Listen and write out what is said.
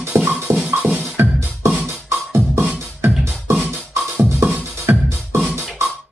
(no speech)